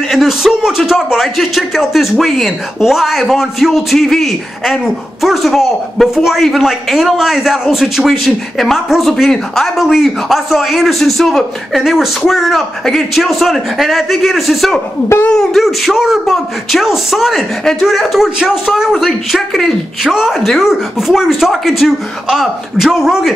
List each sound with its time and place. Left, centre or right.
0.3 s a man's voice: centre